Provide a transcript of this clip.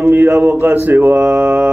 يبق سوى.